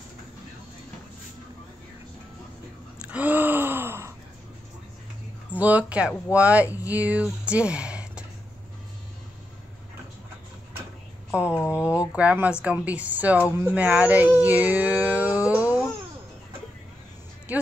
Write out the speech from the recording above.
Look at what you did. Oh, Grandma's going to be so mad at you. You.